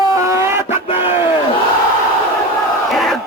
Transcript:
থাকবে। এক।